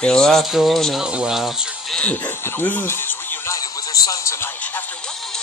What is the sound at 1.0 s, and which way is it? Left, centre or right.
Speech, centre.